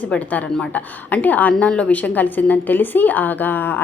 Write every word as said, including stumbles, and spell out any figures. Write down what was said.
పెడతారనమాట. అంటే ఆ అన్నంలో విషం కలిసిందని తెలిసి ఆ.